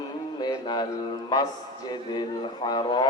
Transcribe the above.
মিনাল মাসজিদিল হারাম।